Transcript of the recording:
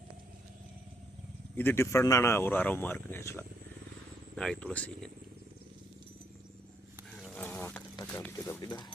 இது டிஃப்ரெண்டான ஒரு அரோமா இருக்குங்க ஆக்சுவலாக. நாய் துளசிங்க கரெக்டாக காமிக்கிறது அப்படின்னா.